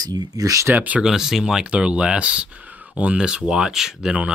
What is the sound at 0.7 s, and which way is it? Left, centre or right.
Speech, right.